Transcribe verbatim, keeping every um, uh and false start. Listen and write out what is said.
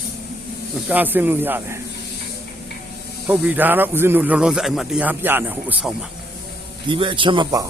ကားဆင်းလို့ရတယ်ဟုတ်ပြီဒါကတော့ဦးဇင်းတို့လောလောဆယ်အဲ့မှာတရားပြနေဟိုအဆောင်မှာဒီဘက်အချက်မပါ။